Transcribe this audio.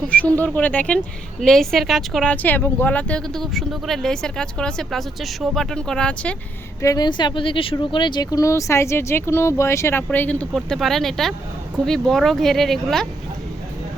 খুব সুন্দর করে দেখেন লেসের কাজ করা আছে এবং গলাতেও কিন্তু খুব সুন্দর করে লেসের কাজ করা আছে, প্লাস হচ্ছে শো বাটন করা আছে। প্রেগনেন্সি আপু থেকে শুরু করে যে কোনো সাইজের যে কোনো বয়সের আপুরাই কিন্তু পরতে পারেন। এটা খুবই বড় ঘেরের এগুলা।